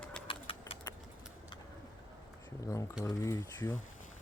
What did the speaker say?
Şuradan karga geçiyor.